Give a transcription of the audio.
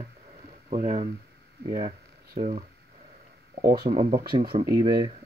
But yeah, so awesome unboxing from eBay.